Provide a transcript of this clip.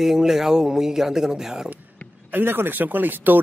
Un legado muy grande que nos dejaron. Hay una conexión con la historia.